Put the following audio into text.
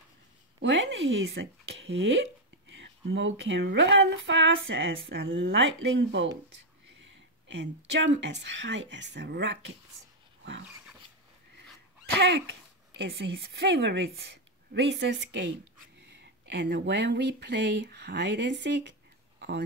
When he's a kid, Mo can run fast as a lightning bolt and jump as high as a rocket. Wow. Tag is his favorite recess game. And when we play hide and seek on